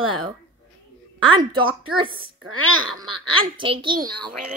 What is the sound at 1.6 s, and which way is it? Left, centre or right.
Speech, right.